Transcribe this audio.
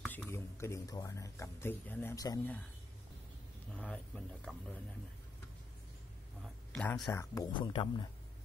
Sử dụng cái điện thoại này cầm thử cho anh em xem nha. Đấy, mình đã cầm rồi anh em này. Đấy, đang sạc 4% này.